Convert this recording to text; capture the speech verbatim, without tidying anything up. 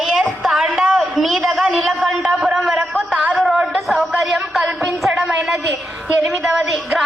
Yes తాండా మీదుగా నీలకంఠాపురం వరకు తారు road సౌకర్యం కల్పించడమైనది. ఎనిమిదవది.